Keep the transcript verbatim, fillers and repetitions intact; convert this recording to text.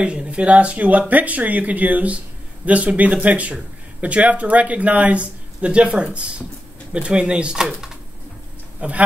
If it asked you what picture you could use, this would be the picture. But you have to recognize the difference between these two of how.